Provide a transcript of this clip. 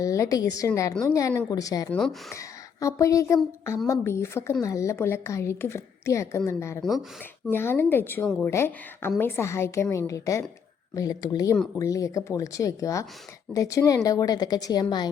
നല്ല ടേസ്റ്റ് ഉണ്ടായിരുന്നു. ഞാനും കുടിച്ചായിരുന്നു. അപ്പോഴേക്കും അമ്മ ബീഫൊക്കെ നല്ല പോലെ കഴുകി വൃത്തിയാക്കുന്നുണ്ടായിരുന്നു. ഞാനും തെച്ചുവും കൂടെ അമ്മയെ സഹായിക്കാൻ വേണ്ടിയിട്ട് വെളുത്തുള്ളിയും ഉള്ളിയൊക്കെ പൊളിച്ച് വെക്കുക. ദച്ചുവിന് എന്റെ കൂടെ ഇതൊക്കെ ചെയ്യാൻ.